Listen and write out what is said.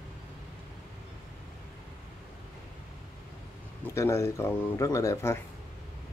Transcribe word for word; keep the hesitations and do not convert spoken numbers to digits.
Cây này còn rất là đẹp ha.